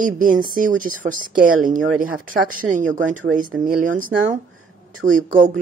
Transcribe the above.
B, and C, which is for scaling. You already have traction and you're going to raise the millions now to go